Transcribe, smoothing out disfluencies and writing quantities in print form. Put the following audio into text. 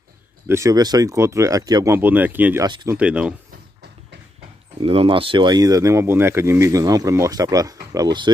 Deixa eu ver se eu encontro aqui alguma bonequinha de... Acho que não tem não. Ainda não nasceu ainda nenhuma boneca de milho não, para mostrar para vocês.